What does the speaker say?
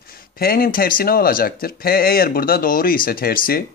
P'nin tersi ne olacaktır? P eğer burada doğru ise tersi.